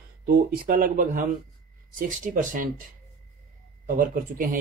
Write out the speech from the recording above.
तो इसका लगभग हम 60% कवर कर चुके हैं।